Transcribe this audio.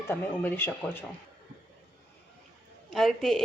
તમે ઉમેરી શકો છો. આ રીતે.